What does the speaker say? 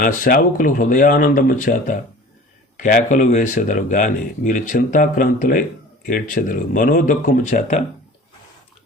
నా సేవకులు హృదయానందము చేత కేకలు వేసెదరు గాని మీరు చింతాక్రాంతులై ఏడ్చెదరు, మనోదుఖము చేత.